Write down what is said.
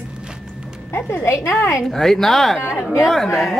That says 8-9. 8-9. What in the